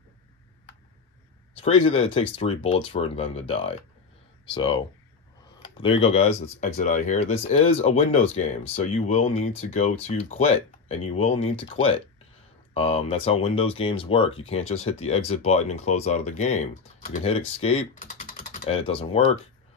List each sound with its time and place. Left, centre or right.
1.6 s speech: centre
5.6 s a sound: centre
6.0 s speech: centre